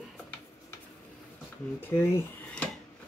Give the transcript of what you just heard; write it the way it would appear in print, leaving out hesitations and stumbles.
Okay.